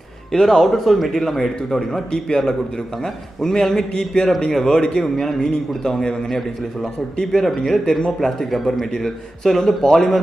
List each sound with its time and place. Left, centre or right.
0.3 s speech: centre
0.6 s speech: centre
2.1 s a man's voice: left
5.1 s a man's voice: centre
9.8 s a man's voice: centre